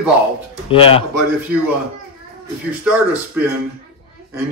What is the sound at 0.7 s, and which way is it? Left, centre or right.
Speech, centre.